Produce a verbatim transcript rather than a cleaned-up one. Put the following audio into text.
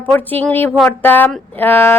তারপর চিংড়ি ভর্তা।